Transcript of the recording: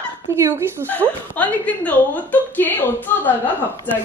이게 여기 있었어? 아니 근데 어떻게 어쩌다가 갑자기.